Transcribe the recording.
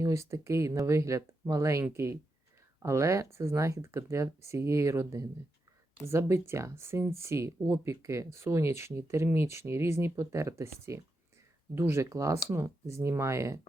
І ось такий, на вигляд, маленький, але це знахідка для всієї родини. Забиття, синці, опіки, сонячні, термічні, різні потертості. Дуже класно знімає.